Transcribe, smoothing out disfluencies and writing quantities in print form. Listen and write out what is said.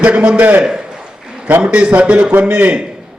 ఇంతకుముందే కమిటీ సభ్యులు కొన్ని